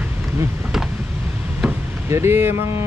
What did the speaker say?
Jadi emang